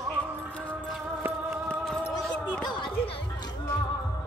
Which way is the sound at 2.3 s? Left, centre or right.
Centre.